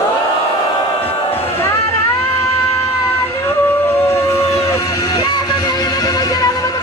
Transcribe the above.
Caralho! E aí, família, levanta a mão geral, levanta.